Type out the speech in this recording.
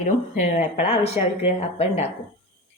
എപ്പോഴാണ് ആവശ്യം അവർക്ക് അപ്പം ഉണ്ടാക്കും.